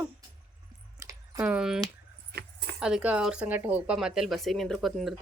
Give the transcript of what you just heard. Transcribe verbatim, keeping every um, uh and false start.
ಅದಕ್ಕೆ ಅವ್ರ ಸಂಗಟ ಹೋಗಪ್ಪ, ಮತ್ತೆ ಅಲ್ಲಿ ಬಸ್ಸಿಗೆ ನಿಂದ್ರಕೋತ ನಿಂದ್ರ.